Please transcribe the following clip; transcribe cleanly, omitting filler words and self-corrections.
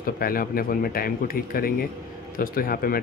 तो पहले हम अपने फ़ोन में टाइम को ठीक करेंगे। दोस्तों यहाँ पे मैं